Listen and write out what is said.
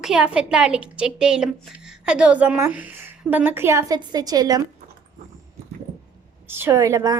Kıyafetlerle gidecek değilim. Hadi o zaman bana kıyafet seçelim. Şöyle ben.